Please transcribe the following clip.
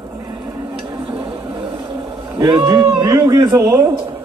예, 뉴욕에서.